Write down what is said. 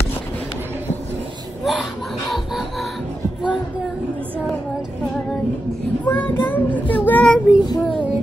Welcome to so much fun. Welcome to everyone.